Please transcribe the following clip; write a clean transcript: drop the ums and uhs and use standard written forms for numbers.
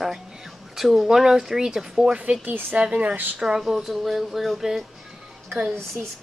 To 103 to 457. I struggled a little bit because these